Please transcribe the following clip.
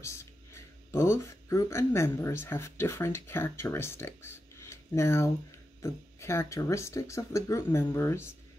Both group and members have different characteristics. Now, the characteristics of the group members